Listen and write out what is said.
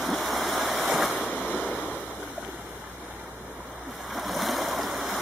(no speech)